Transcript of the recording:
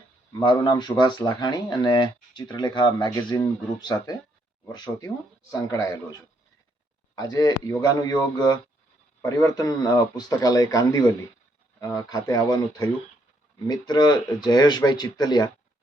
મારું નામ સુભાષ લાખાણી અને ચિત્રલેખા મેગેઝિન ગ્રુપ સાથે વર્ષોથી હું સંકળાયેલો છું. આજે યોગાનુયોગ પરિવર્તન પુસ્તકાલય કાંદીવલી ખાતે આવવાનું થયું. મિત્ર જયેશભાઈ ચિત્તલિયા.